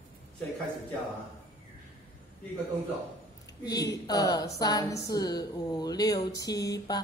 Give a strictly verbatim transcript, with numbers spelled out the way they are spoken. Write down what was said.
现在开始教啊，第一个动作，一二三四五六七八。